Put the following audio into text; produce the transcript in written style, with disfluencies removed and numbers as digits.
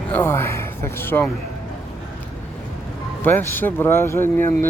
Ой, так що перше враження не.